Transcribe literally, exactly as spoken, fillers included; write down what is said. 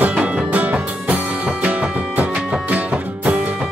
(no speech)